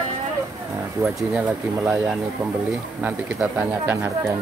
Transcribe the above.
Nah, Bu Hajinya lagi melayani pembeli. Nanti kita tanyakan harganya.